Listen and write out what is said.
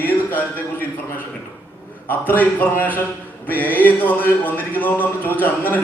ഏത് കാര്യത്തെക്കുറിച്ച് ഇൻഫർമേഷൻ കിട്ടും. അത്ര ഇൻഫർമേഷൻ ഇപ്പൊ AI ഒക്കെ വന്നിരിക്കുന്നതുകൊണ്ട് നമ്മൾ ചോദിച്ചാൽ അങ്ങനെ.